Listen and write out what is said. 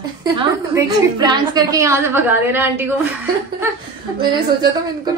हाँ, प्रैंक्स करके यहाँ से भगा देना आंटी को। मैंने सोचा था मैं इनको।